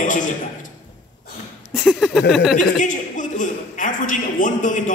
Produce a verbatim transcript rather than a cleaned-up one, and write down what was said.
Genshin Impact. It's Genshin, look, look, averaging one billion dollars.